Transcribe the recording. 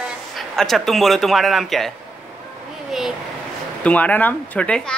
अच्छा तुम बोलो, तुम्हारा नाम क्या है? विवेक। तुम्हारा नाम छोटे?